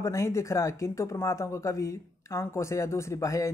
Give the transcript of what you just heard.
नहीं दिख रहा, किंतु परमात्मा को कभी आंखों से या दूसरी बाह्य।